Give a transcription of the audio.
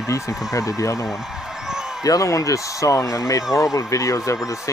Decent compared to the other one. The other one just sung and made horrible videos that were the same.